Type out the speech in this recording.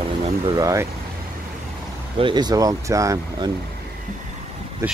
I remember right. But it is a long time, and the